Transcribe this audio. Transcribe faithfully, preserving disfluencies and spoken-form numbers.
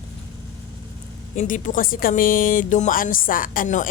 Hindi po kasi kami dumaan sa ano.